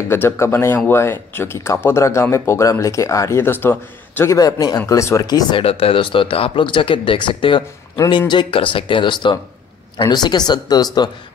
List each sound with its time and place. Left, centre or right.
0.1 s speech: left
4.3 s speech: left
5.2 s speech: left
9.9 s speech: left